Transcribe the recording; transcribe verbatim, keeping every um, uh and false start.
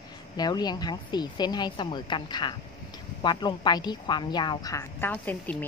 แล้วเรียงทั้งสี่เส้นให้เสมอกันค่ะ วัดลงไปที่ความยาวค่ะเก้าเซนติเม